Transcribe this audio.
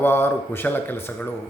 ಹಲವಾರು ಕುಶಲ ಕೆಲಸಗಳು.